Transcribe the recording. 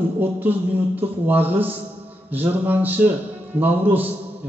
30 минуттық уағыз 20 наурыз.